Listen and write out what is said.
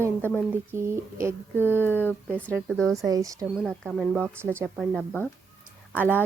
ఎంతమందికి ఎగ్ పెసరట్టు దోశ ఇష్టము నాకు కమెంట్ బాక్స్లో చెప్పండి అబ్బా. అలా.